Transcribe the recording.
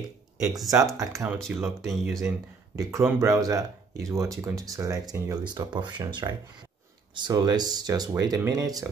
Exact account you logged in using the Chrome browser is what you're going to select in your list of options, right? So let's just wait a minute.